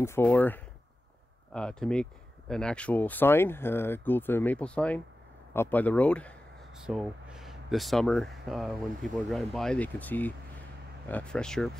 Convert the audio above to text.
For to make an actual sign, Gouldsboro Maple sign, up by the road. So this summer, when people are driving by, they can see fresh syrup.